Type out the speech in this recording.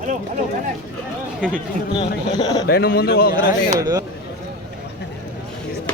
నేను ముందు పోకరా.